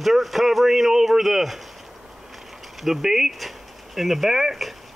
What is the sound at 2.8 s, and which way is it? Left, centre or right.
Speech, centre.